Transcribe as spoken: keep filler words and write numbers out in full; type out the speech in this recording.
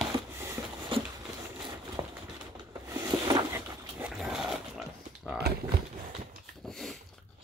I don't know. All right.